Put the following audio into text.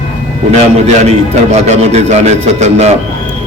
पुण्यामध्ये आणि इतर भागामध्ये जाण्याचं त्यांना.